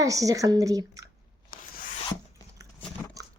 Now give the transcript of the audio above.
Ben sizi kandırayım.